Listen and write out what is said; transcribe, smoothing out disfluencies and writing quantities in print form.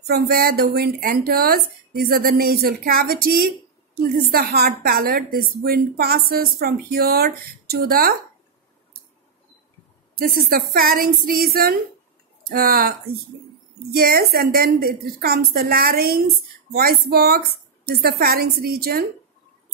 From where the wind enters. These are the nasal cavity. This is the hard palate. This wind passes from here to the, this is the pharynx region. Yes, and then it comes the larynx, voice box. This is the pharynx region.